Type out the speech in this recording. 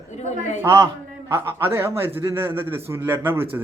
ആ അതെ, അത് മരിച്ചിട്ട് എന്നെ എന്താ വെച്ചാ സുനിലേട്ടനെ വിളിച്ചത്.